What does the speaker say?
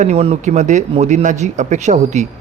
निवडणुकीमध्ये मोदींना जी अपेक्षा होती.